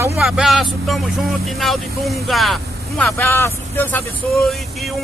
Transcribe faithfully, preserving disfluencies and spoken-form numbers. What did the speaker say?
Um abraço, tamo junto, Inaldo Dunga. Um abraço, Deus abençoe e um